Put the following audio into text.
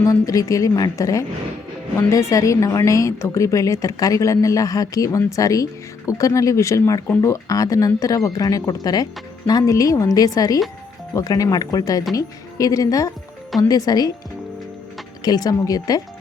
ಒಂದೊಂದು ರೀತಿಯಲ್ಲಿ ಮಾಡ್ತಾರೆ. ಒಂದೇ ಸಾರಿ ನವಣೆ, ತೊಗರಿಬೇಳೆ, ತರಕಾರಿಗಳನ್ನೆಲ್ಲ ಹಾಕಿ ಒಂದು ಸಾರಿ ಕುಕ್ಕರ್ನಲ್ಲಿ ವಿಷಲ್ ಮಾಡಿಕೊಂಡು ಆದ ನಂತರ ಒಗ್ಗರಣೆ ಕೊಡ್ತಾರೆ. ನಾನಿಲ್ಲಿ ಒಂದೇ ಸಾರಿ ಒಗ್ಗರಣೆ ಮಾಡ್ಕೊಳ್ತಾ ಇದ್ದೀನಿ. ಇದರಿಂದ ಒಂದೇ ಸಾರಿ ಕೆಲಸ ಮುಗಿಯುತ್ತೆ.